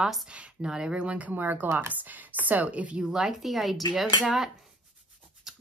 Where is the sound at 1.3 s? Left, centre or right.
Right.